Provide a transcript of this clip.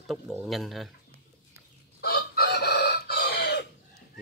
Tốc độ nhanh ha.